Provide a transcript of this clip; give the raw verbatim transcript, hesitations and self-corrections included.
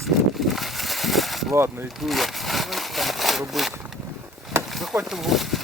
Ладно, йду я там робити. Заходьте в гості.